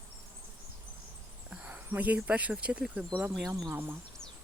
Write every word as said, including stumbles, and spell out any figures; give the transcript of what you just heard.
Моєю першою вчителькою була моя мама.